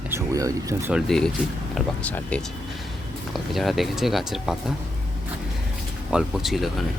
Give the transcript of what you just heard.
সবুজ gypsum salt দিয়ে গেছি, আর বাকি সার দিয়েছি। কালকে যারা দেখেছে গাছের পাতা অল্প ছিল এখানে।